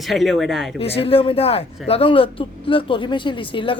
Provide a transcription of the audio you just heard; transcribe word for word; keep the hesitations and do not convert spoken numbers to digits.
ใช่เลือกไว้ได้ถูกแล้ว Resist เลือกไม่ได้ ใช่ เราต้องเลือกเลือกตัวที่ไม่ใช่ resist แล้ว